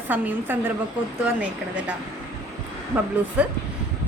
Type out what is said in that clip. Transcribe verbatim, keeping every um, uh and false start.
സമയവും സന്ദർഭമൊക്കെ ഒത്തു വന്നേക്കണത് കേട്ടോ ബബ്ലൂസ്.